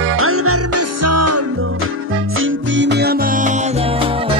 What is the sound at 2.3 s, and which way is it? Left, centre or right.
Music, right.